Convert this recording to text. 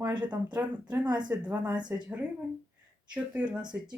Майже там 13-12 гривень, 14.